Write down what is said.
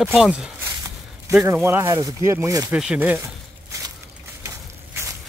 That pond's bigger than the one I had as a kid, and we had fish in it.